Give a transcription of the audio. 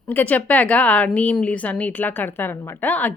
ఇంకా చెప్పాగా ఆ నీమ్ లీవ్స్ అన్నీ ఇట్లా కడతారనమాట. ఆ.